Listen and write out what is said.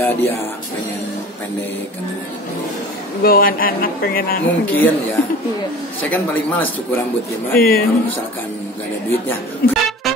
Dia pengen pendek katanya gitu. Bawaan anak pengen anak. Mungkin ya. Saya kan paling malas cukur rambut ya, Mbak. Iya. Kalau misalkan nggak ada duitnya.